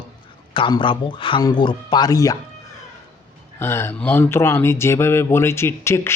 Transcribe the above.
কামড়াবো হাঙ্গুর পারিয়া। হ্যাঁ, মন্ত্র আমি যেভাবে বলেছি ঠিক।